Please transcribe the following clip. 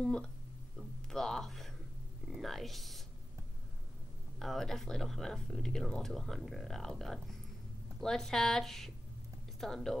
Bop. Nice. Oh, I definitely don't have enough food to get them all to 100. Oh, God. Let's hatch Thunder.